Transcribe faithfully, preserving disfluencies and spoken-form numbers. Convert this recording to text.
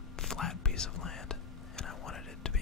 flat piece of land, and I wanted it to be.